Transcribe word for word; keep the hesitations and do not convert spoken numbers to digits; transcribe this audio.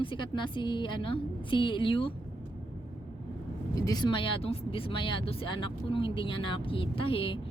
Sikat na si ano, si Liu. Dismayadong dismayado si anak ko nung hindi niya nakita eh.